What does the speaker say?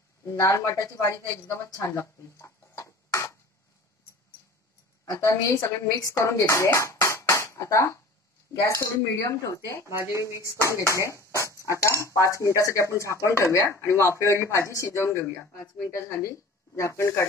लाल मटाची भाजी तर एकदमच छान लागते. आता मी सगळे मिक्स करून घेतले. आता गॅस थोडी मीडियम ठेवते. भाजी मी मिक्स करून घेतले. आता 5 मिनिटासाठी आपण झाकण ठेवूया आणि वाफेवर ही भाजी शिजवून घेऊया. 5 मिनिटं झाली, झाकण काढ.